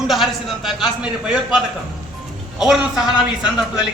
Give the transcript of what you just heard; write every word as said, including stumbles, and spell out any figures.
ಗುಂಡು ಹಾರಿಸಿದಂತಹ ಕಾಶ್ಮೀರಿ ಭಯೋತ್ಪಾದಕರು, ಅವರನ್ನು ಸಹ ನಾವು ಈ ಸಂದರ್ಭದಲ್ಲಿ.